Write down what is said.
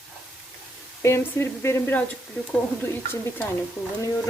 Benim sivri biberim birazcık büyük olduğu için bir tane kullanıyorum.